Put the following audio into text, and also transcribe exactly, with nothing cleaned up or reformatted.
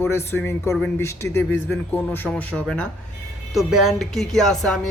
পরে সুইমিং করবেন, বৃষ্টিতে ভিজবেন, কোনো সমস্যা হবে না। তো ব্র্যান্ড কি কি আছে আমি।